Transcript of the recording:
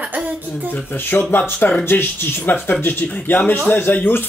7:40, 7:40. Ja myślę, że już.